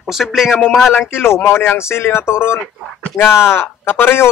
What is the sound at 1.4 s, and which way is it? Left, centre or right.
Speech, left.